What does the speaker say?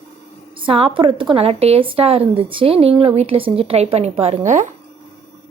சாப்பிட்றதுக்கும் நல்லா டேஸ்ட்டாக இருந்துச்சு. நீங்களும் வீட்டில் செஞ்சு ட்ரை பண்ணி பாருங்கள்.